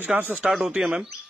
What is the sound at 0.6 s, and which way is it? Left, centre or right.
Speech, centre.